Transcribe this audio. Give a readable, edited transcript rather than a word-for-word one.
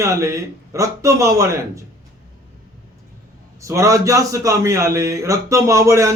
आले रक्त मावळ्यांचे, स्वराज्यास कामी आले रक्त मावळ्यांचे.